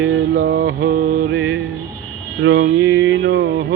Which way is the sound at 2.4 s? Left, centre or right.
Right.